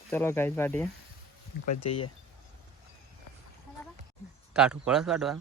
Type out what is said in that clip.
ચલો ગાઈસ, વાટીએ, પછી જઈએ. કાઠું પડે વાટવાનું.